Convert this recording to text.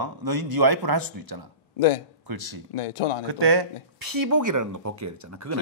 너 네 와이프를 할 수도 있잖아. 네. 그렇지. 네, 전 안 해도. 그때 네. 피복이라는 거 벗겨야 됐잖아. 그건.